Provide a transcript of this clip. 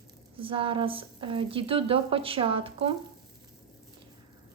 Зараз дійду до початку.